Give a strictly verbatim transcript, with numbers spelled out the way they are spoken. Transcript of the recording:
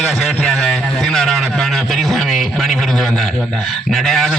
சேட்டியாக தீனாரான பெரியசாமி பணிபுரிந்து வந்தார். நடையாக.